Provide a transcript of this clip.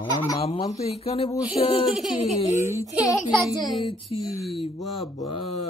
আমার মাম্মাম তো এখানে বসে আছে, এই তো পেয়ে গেছি বাবা।